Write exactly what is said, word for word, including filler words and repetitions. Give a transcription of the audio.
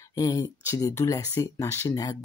Eh, she dey do like say na she na.